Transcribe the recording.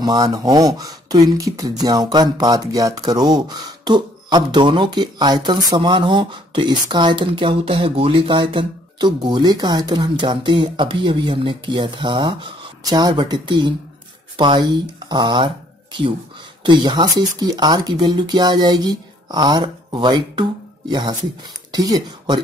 समान हो तो इनकी त्रिज्याओं का अनुपात ज्ञात करो। तो अब दोनों के आयतन समान हो तो इसका आयतन क्या होता है, गोले का आयतन। तो गोले का आयतन हम जानते हैं, अभी अभी हमने किया था 4/3 पाई आर क्यू। तो यहां से इसकी आर की वैल्यू क्या आ जाएगी, R/2 यहाँ से, ठीक है। और